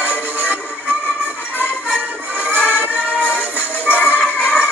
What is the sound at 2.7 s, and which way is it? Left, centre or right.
Music, right.